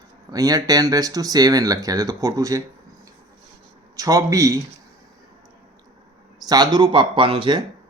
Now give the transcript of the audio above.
અહીંયા 10 raise to 7 લખ્યા છે, તો ખોટું છે. 6 બી, સાદુરૂપ આપવાનું છે.